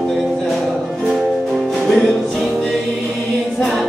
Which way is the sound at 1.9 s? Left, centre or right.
Centre.